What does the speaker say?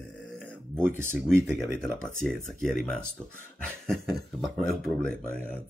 Voi che seguite, che avete la pazienza, chi è rimasto, ma non è un problema, anzi.